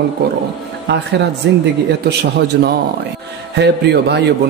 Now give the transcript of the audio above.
করো। আখিরাত জিন্দেগি এত সহজ নয়। হে প্রিয় ভাই ও বোন।